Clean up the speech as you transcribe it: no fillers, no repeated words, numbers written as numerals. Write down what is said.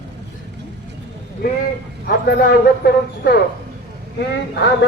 मी आपल्याला अवगत करू इच्छितो की हा.